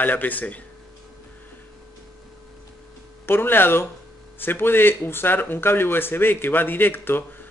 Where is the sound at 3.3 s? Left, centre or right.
Left.